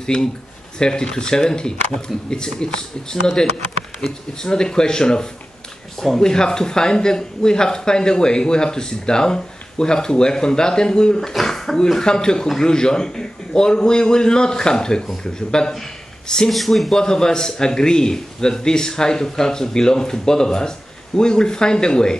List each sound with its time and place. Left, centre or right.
0.0 s a man's voice: centre
11.1 s speech: centre
15.7 s a sound: centre
16.4 s speech: centre
16.9 s a man's voice: centre